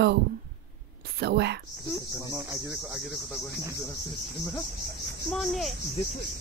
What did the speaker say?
Oh, so. Mane.